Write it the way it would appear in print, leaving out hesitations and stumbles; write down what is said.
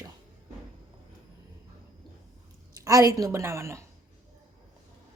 આ રીતનું બનાવવાનું.